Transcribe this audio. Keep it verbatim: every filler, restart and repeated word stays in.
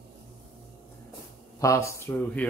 Pass through here.